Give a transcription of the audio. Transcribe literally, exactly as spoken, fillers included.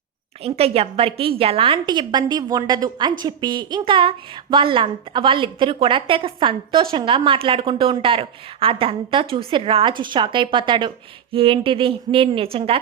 ఇంకా ఎవ్వరికి ఎలాంటి ఇబ్బంది ఉండదు అని చెప్పి ఇంకా వాళ్ళంత వాళ్ళిద్దరూ కూడా తెగ సంతోషంగా మాట్లాడుకుంటూ ఉంటారు. అదంతా చూసి రాజు షాక్ అయిపోతాడు. ఏంటిది, నేను నిజంగా